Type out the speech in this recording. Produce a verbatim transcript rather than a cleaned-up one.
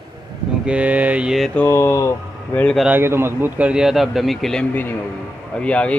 क्योंकि ये तो वेल्ड करा के तो मजबूत कर दिया था, अब डमी क्लेम भी नहीं होगी। अभी आगे।